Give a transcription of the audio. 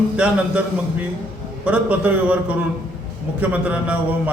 त्यानंतर मग मी परत पत्रव्यवहार करून मुख्यमंत्र्यांना व.